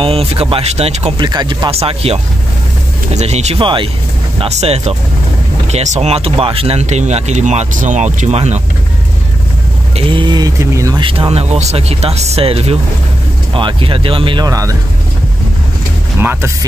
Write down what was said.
Fica bastante complicado de passar aqui, ó. Mas a gente vai. Dá certo, ó. Aqui é só mato baixo, né? Não tem aquele matozão alto demais, não. Eita, menino, mas tá um negócio aqui, tá sério, viu? Ó, aqui já deu uma melhorada. Mata.